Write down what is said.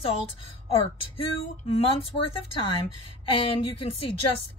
Results are 2 months worth of time, and you can see just